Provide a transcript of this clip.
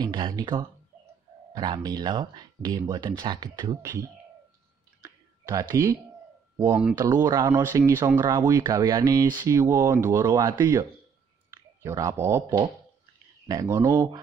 Enggal nika. Pramila nggih mboten saged dugi. Dadi wong telu ora ana sing iso ngrawuhi gaweane Siwa Ndwarawati ya. Ya ora apa-apa. Nek ngono.